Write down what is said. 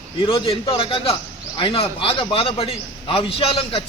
ఈరోజు ఎంతో రకంగా ఆయన బాగా బాధపడి ఆ విషయాలను.